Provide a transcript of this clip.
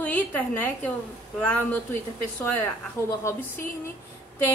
Twitter, né, que eu, lá o meu Twitter pessoal é @robcirne. Tem